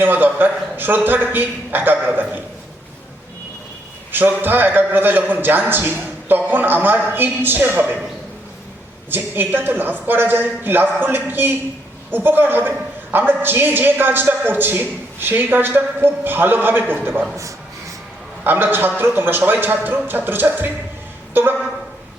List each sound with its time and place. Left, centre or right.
0.0 s a man's voice: right
4.1 s a man's voice: right
9.0 s a man's voice: right
17.3 s a sound: right
18.4 s a man's voice: right